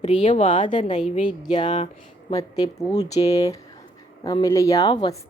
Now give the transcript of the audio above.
ಪ್ರಿಯವಾದ ನೈವೇದ್ಯ ಮತ್ತು ಪೂಜೆ, ಆಮೇಲೆ ಯಾವ.